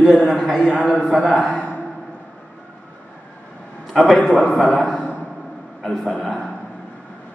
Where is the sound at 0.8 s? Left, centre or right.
Left.